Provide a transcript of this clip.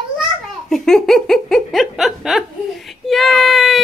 Love it. Yay!